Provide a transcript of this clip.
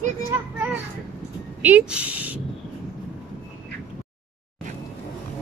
Each.